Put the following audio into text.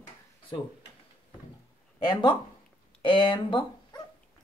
So, embo, embo.